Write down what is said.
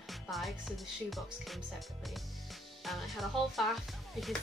bag, so the shoebox came separately. And I had a whole faff because